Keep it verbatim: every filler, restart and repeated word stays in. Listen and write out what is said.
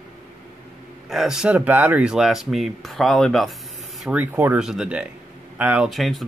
A set of batteries lasts me probably about three quarters of the day. I'll change the